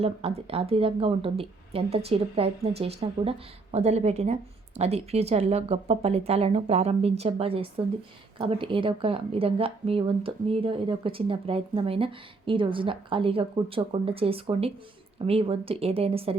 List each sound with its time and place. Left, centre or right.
0.0 s a woman's voice: right